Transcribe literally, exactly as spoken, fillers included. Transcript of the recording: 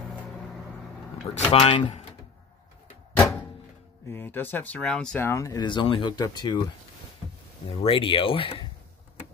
It works fine. It does have surround sound. It is only hooked up to the radio.